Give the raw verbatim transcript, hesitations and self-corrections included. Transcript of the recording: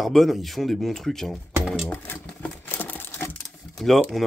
Arbonne, ils font des bons trucs, hein, quand même. Hein. Là, on a